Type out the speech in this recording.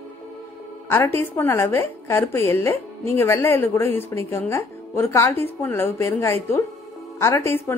அரை டீஸ்பூன் அளவு கருப்பு எள்ளு, நீங்கள் வெள்ளை எள்ளு கூட யூஸ் பண்ணிக்கோங்க. ஒரு 1/4 டீஸ்பூன் அளவு பெருங்காயத்தூள், அரை டீஸ்பூன்.